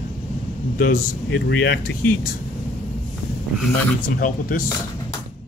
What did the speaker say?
Does it react to heat? You might need some help with this.